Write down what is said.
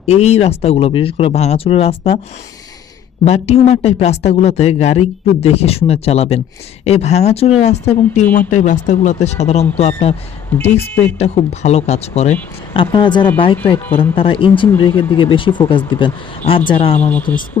এই রাস্তাগুলো, বিশেষ করে ভাঙাচোরা রাস্তা বা টিউমার টাইপ রাস্তাগুলোতে গাড়ি একটু দেখে শুনে চালাবেন। এই ভাঙাচোরা রাস্তা এবং টিউমার টাইপ রাস্তাগুলোতে সাধারণত আপনার ডিস্ক ব্রেকটা খুব ভালো কাজ করে। আপনারা যারা বাইক রাইড করেন তারা ইঞ্জিন ব্রেকের দিকে বেশি ফোকাস দিবেন, আর যারা আমার মতন স্কুটার